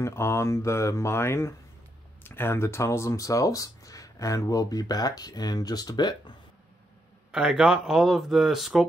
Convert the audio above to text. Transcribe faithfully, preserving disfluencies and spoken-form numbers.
On the mine and the tunnels themselves, and we'll be back in just a bit. I got all of the sculpt.